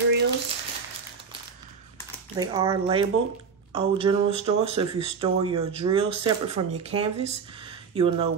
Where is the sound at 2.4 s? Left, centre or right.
Centre.